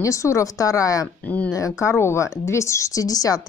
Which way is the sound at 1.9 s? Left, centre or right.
Left.